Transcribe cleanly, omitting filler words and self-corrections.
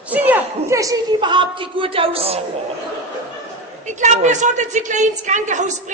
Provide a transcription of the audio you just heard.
Siehe, der sieht überhaupt nicht gut aus. Ich glaube, wir sollten Sie gleich ins Krankenhaus bringen.